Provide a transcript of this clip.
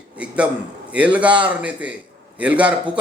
एकदम एल्गार नेते, एल्गार पुकार.